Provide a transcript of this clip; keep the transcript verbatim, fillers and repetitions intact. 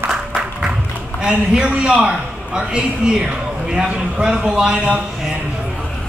And here we are, our eighth year. We have an incredible lineup, and